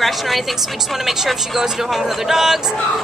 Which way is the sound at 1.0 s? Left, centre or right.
Centre.